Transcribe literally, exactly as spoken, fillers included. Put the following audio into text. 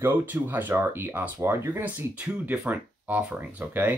Go to Hajar-e Aswad, you're gonna see two different offerings, okay?